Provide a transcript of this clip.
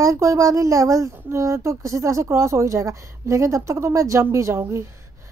कोई बात नहीं, लेवल तो किसी तरह से क्रॉस हो ही जाएगा, लेकिन तब तक तो मैं जम भी जाऊँगी।